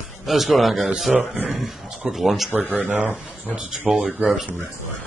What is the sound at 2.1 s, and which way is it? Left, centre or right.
Speech, centre.